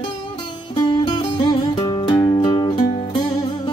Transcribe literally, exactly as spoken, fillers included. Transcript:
(no speech)